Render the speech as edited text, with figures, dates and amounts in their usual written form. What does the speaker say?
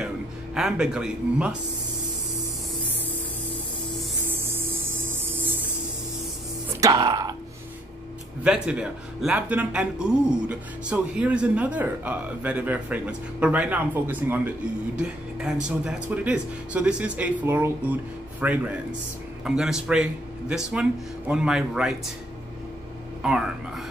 Ambergris, musk, vetiver, labdanum, and oud. So here is another vetiver fragrance, but right now I'm focusing on the oud, and so that's what it is. So this is a floral oud fragrance. I'm gonna spray this one on my right arm.